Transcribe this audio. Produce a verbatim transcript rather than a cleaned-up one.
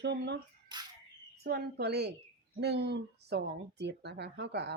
ชมเนาะ ส่วนตัวเลขหนึ่งสองเจ็ดนะคะเขาก็เอา